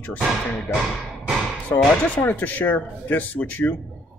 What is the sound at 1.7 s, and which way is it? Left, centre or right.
Speech, left.